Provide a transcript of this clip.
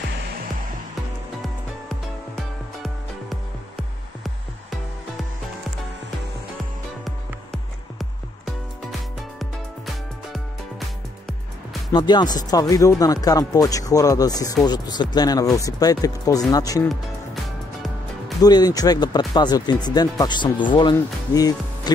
Надявам се с това видео да накарам повече хора да си сложат осветление на велосипедите. По този начин дори един човек да предпази от инцидент, пак ще съм доволен и клип.